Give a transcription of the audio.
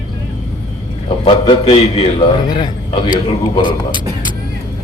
ಆ ಬದ್ಧತೆ ಇದೆಯಲ್ಲ, ಅದು ಎಲ್ರಿಗೂ ಬರಲ್ಲ.